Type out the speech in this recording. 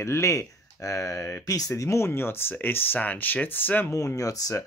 Le piste di Muñoz e Sanchez. Muñoz